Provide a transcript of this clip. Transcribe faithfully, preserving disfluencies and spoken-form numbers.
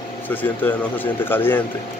Se siente, no se siente caliente.